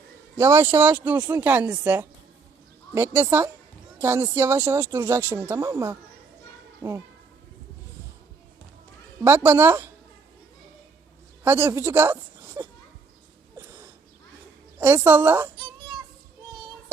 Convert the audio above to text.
Yavaş yavaş dursun kendisi. Beklesen kendisi yavaş yavaş duracak şimdi, tamam mı? Hı. Bak bana. Hadi öpücük at. El salla.